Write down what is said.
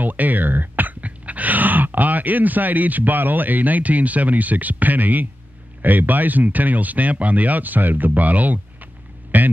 Air. Inside each bottle, a 1976 penny, a bicentennial stamp on the outside of the bottle, and